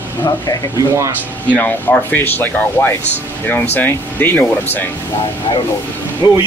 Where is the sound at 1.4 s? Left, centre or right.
Centre.